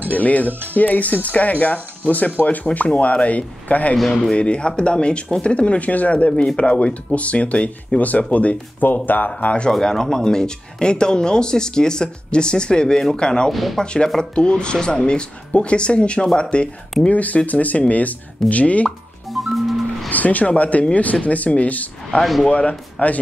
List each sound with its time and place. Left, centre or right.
0.1 s speech: left
4.1 s speech: left
8.8 s speech: left
9.7 s speech: centre
13.5 s speech: centre
13.7 s speech: left
17.1 s speech: left
18.9 s plop: centre
20.1 s speech: left
22.2 s speech: centre
22.5 s speech: left